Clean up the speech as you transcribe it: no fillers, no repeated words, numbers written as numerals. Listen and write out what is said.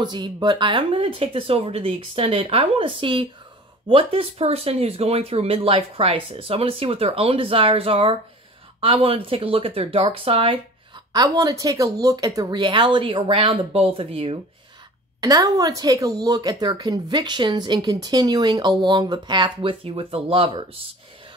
But I am going to take this over to the extended. I want to see what this person who's going through midlife crisis, I want to see what their own desires are. I want to take a look at their dark side. I want to take a look at the reality around the both of you. And I want to take a look at their convictions in continuing along the path with you with the Lovers.